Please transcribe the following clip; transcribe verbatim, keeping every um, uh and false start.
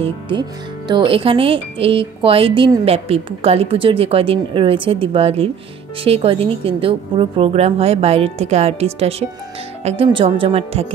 একটি। তো এখানে এই কয়দিন ব্যাপী কালী পুজোর যে কয়দিন রয়েছে দিওয়ালির, সেই কয়দিনই কিন্তু পুরো প্রোগ্রাম হয়, বাইরের থেকে আর্টিস্ট আসে, একদম জমজমাট থাকে।